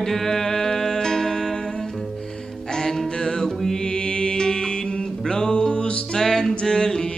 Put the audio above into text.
And the wind blows tenderly.